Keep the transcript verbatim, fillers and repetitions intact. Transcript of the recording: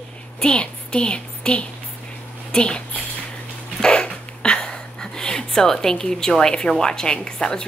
Dance, dance, dance, dance. So thank you, Joy, if you're watching, because that was